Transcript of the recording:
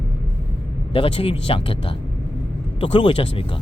내가 책임지지 않겠다. 또 그런 거 있지 않습니까?